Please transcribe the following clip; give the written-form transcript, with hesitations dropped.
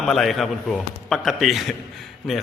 ำอะไรครับคุณครูปกติ เนี่ย